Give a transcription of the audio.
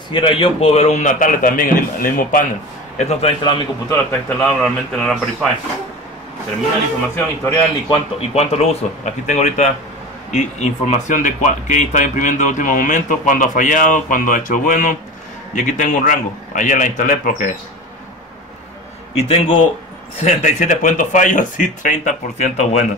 Quisiera yo puedo ver una tablet también en el mismo panel. Esto no está instalado en mi computadora, está instalado realmente en la Raspberry Pi. Termina la información, historial y cuánto lo uso. Aquí tengo ahorita información de qué está imprimiendo en el último momento, cuándo ha fallado, cuándo ha hecho bueno. Y aquí tengo un rango. Ayer la instalé porque... Y tengo 67% fallos y 30% buenos.